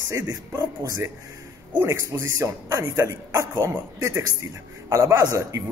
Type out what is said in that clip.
De proposer une exposition en Italie, à Côme, des textiles. À la base, ils